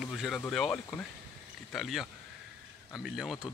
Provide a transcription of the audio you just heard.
Do gerador eólico, né? Que tá ali, ó, a milhão, eu tô.